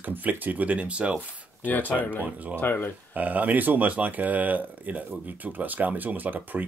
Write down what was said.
Conflicted within himself. Yeah, totally. Point as well. Totally. I mean, it's almost like a, you know, we talked about Scum. It's almost like a